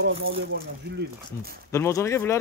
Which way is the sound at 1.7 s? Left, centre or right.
Centre.